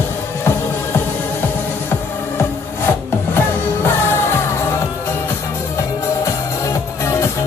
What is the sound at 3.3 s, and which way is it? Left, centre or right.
Music, left.